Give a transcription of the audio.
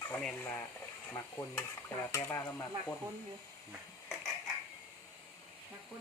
บ่แม่นว่ามักคนนี่แต่ว่าแพรว่าเรามัก มัก คน คนอยู่ มักคน